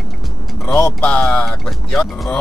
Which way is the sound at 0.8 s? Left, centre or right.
Centre.